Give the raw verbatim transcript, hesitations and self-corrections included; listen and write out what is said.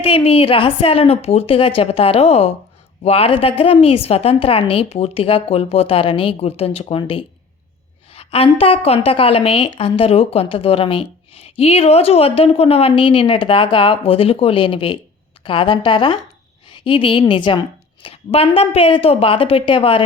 అయితే మీ రహస్యాలను పూర్తిగా చెబుతారో వారి దగ్గర మీ స్వతంత్రాన్ని పూర్తిగా కోల్పోతారని గుర్తుంచుకోండి. అంతా కొంతకాలమే, అందరూ కొంత దూరమే. ఈరోజు వద్దనుకున్నవన్నీ నిన్నటిదాకా వదులుకోలేనివే కాదంటారా? ఇది నిజం. బంధం పేరుతో బాధ పెట్టేవారు.